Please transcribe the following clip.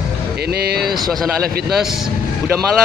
Ini suasana Alif Fitness udah malam.